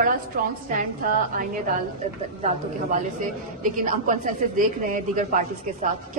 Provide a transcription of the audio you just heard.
बड़ा strong stand था आईनी अदालतों के हवाले से, लेकिन हम कंसेंसस देख रहे हैं दीगर पार्टीज के साथ।